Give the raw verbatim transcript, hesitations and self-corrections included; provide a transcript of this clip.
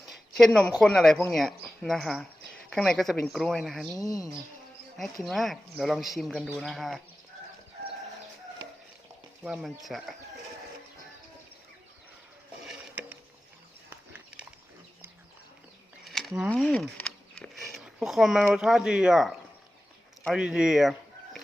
เช่นนมข้นอะไรพวกเนี้ยนะคะ ข้างในก็จะเป็นกล้วยนะคะ นี่ น่ากินมาก เดี๋ยวลองชิมกันดูนะคะ ว่ามันจะ อืม ทุกคนมันรสชาติดีอ่ะ เอาดีๆ